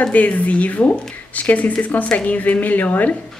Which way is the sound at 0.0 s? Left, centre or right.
Left.